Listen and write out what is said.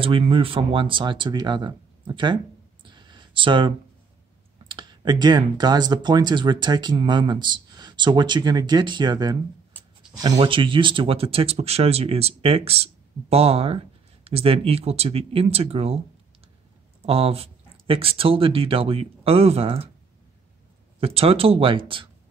We move from one side to the other, okay? So again, guys, the point is we're taking moments. So what you're going to get here then, and what you're used to, what the textbook shows you is x bar is then equal to the integral of x tilde dw over the total weight.